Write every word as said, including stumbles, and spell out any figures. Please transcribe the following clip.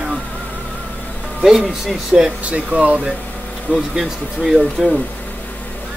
Baby C six, they called it. Goes against the three oh two.